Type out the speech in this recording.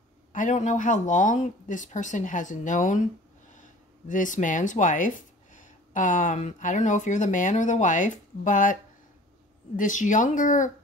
I don't know how long this person has known this man's wife. I don't know if you're the man or the wife, but this younger